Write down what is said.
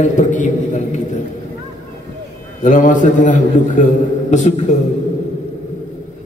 Pergi meninggalkan kita. Dalam masa tengah berduka, bersuka.